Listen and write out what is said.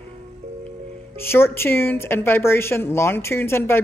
Short tunes and vibration, long tunes and vibration.